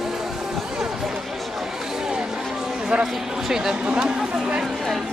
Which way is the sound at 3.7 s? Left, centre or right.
Right.